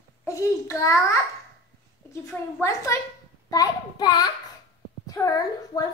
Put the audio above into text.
If you gallop, if you put one foot by the back, turn one.